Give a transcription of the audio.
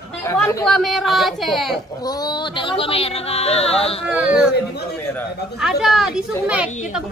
Tekwan kuah merah, Cek. Oh, tekwan kuah merah, Kak. Tekwan kuah merah. Ada di Sumek, kita.